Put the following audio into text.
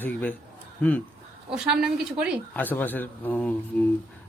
শিখবে। ওর সামনে আমি কিছু করি? আশেপাশের।